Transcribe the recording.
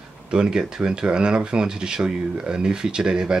Don't want to get too into it. And another thing I wanted to show you, a new feature that they've added.